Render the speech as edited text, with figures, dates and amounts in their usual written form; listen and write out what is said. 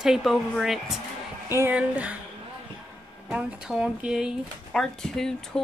Tape over it, and our Toggi, our two